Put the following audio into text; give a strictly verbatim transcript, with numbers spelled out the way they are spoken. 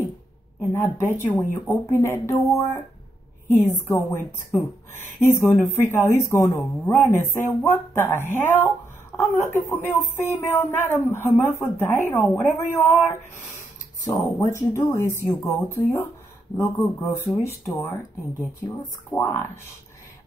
And I bet you when you open that door, he's going to, he's going to freak out. He's going to run and say, what the hell? I'm looking for me a female, not a hermaphrodite or whatever you are. So what you do is you go to your local grocery store and get you a squash.